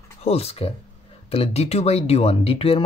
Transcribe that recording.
Whole square. তাহলে d2 by d1, d2 এর।